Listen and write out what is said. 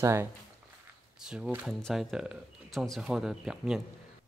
在植物盆栽的种植后的表面。